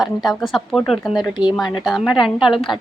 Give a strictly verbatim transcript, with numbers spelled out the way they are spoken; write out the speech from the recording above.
പറഞ്ഞിട്ട് അവൾക്ക് സപ്പോർട്ട് കൊടുക്കുന്ന ഒരു ടീമാണ് കേട്ടോ. നമ്മൾ രണ്ടാളും.